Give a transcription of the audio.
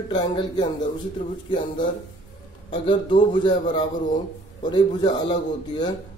Triangle के अंदर, उसी त्रिभुज के अंदर अगर दो भुजाएं बराबर हो और एक भुजा अलग होती है।